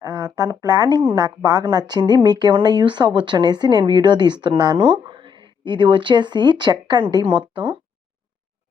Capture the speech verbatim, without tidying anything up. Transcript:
తన ప్లానింగ్ నాకు బాగా నచ్చింది. మీకు ఏమన్నా యూస్ అవ్వచ్చు అనేసి నేను వీడియో తీస్తున్నాను. ఇది వచ్చేసి చెక్క అండి మొత్తం.